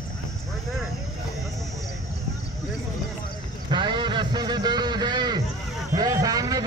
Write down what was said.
भाई रस्ते से दूर हो जाए, ये सामने।